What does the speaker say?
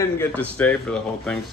Didn't get to stay for the whole thing.